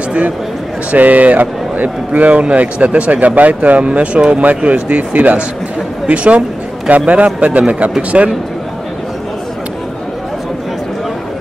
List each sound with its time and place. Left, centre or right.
0.9 s a man's voice: right